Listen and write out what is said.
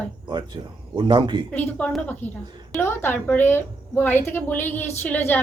আচ্ছা, ওর নাম কি? ঋতুপর্ণ পাখিরা। তারপরে বাড়ি থেকে বলেই গিয়েছিল যে।